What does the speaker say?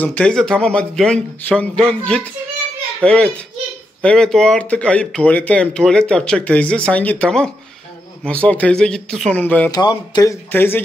Teyze tamam hadi dön, dön git. Evet. Evet o artık ayıp. Tuvalete hem tuvalet yapacak teyze. Sen git tamam. Masal teyze gitti sonunda ya. Tamam teyze.